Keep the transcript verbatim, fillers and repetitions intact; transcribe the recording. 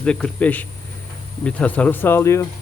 yüzde kırk beş bir tasarruf sağlıyor.